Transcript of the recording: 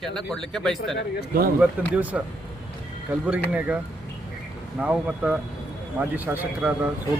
ಕೊಡಲಿಕ್ಕೆ ಬಯಸ್ತೇನೆ. ಇವತ್ತಿನ ದಿವಸ ಕಲಬುರಗಿನಾಗ ನಾವು ಮತ್ತು ಮಾಜಿ ಶಾಸಕರಾದ.